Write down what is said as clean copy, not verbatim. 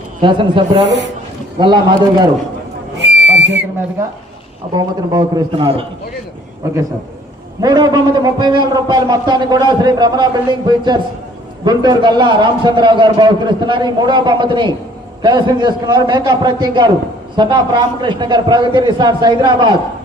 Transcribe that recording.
శాసనసభ్యురాలు గల్లా మాధవ్ గారు వారి చేతుల మీదుగా ఆ బహుమతిని బహుకరిస్తున్నారు. Okay sir. మూడో బహుమతి 30,000 రూపాయల మొత్తాన్ని కూడా శ్రీ భ్రమరా బిల్డింగ్ ఫీచర్స్ గుంటూరు గల్లా రామచంద్రరావు గారు బహుకరిస్తున్నారు. ఈ మూడో బహుమతిని కైవసం చేసుకున్నారు మేకా ప్రతీక్ గారు, సటాఫ్ రామకృష్ణ గారు, ప్రగతి రిసార్ట్స్ హైదరాబాద్.